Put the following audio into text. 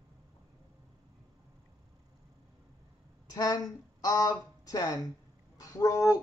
10 of 10 Pro